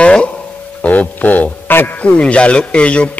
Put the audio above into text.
Opo? Aku njaluk eyo.